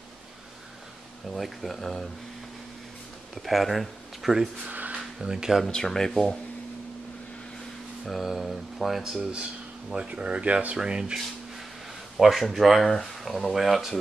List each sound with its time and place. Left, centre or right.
1.3 s speech: centre
3.4 s speech: centre
4.6 s a sound: right
4.9 s a sound: centre
5.7 s speech: centre
8.0 s speech: centre
9.3 s speech: centre
12.2 s speech: centre